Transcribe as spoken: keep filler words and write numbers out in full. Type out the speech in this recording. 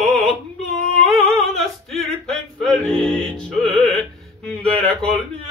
D'una stirpe infelice, de.